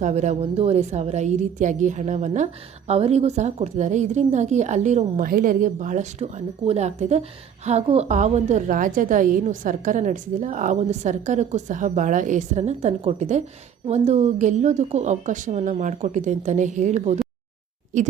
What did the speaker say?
1,500 ಈ ರೀತಿಯಾಗಿ ಹಣವನ್ನು ಅವರಿಗೂ ಸಹ ಕೊಡ್ತಿದ್ದಾರೆ. ಇದರಿಂದಾಗಿ ಅಲ್ಲಿರೋ ಮಹಿಳೆಯರಿಗೆ ಬಹಳಷ್ಟು ಅನುಕೂಲ ಆಗ್ತಿದೆ. ಹಾಗೂ ಆ ಒಂದು ರಾಜ್ಯದ ಏನು ಸರ್ಕಾರ ನಡೆಸಿದಿಲ್ಲ, ಆ ಒಂದು ಸರ್ಕಾರಕ್ಕೂ ಸಹ ಭಾಳ ಹೆಸರನ್ನು ತಂದುಕೊಟ್ಟಿದೆ, ಒಂದು ಗೆಲ್ಲೋದಕ್ಕೂ ಅವಕಾಶವನ್ನು ಮಾಡಿಕೊಟ್ಟಿದೆ ಅಂತಲೇ ಹೇಳ್ಬೋದು. ಇದು.